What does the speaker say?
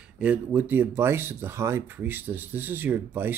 And with the advice of the High Priestess, this is your advice.